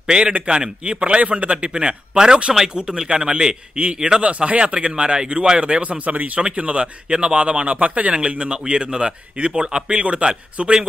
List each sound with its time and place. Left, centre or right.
0.5 s a man's voice: right
3.7 s a man's voice: right
6.5 s speech: right
8.1 s a man's voice: right
9.6 s speech: right
9.8 s speech: right